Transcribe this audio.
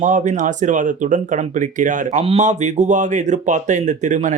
அம்மாவின் ஆசீர்வாதத்துடன் கடம் பிடிக்கிறார். அம்மா வெகுவாக எதிர்பார்த்த இந்த திருமண.